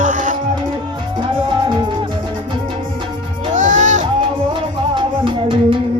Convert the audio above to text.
મારી. આવો બાવનડી.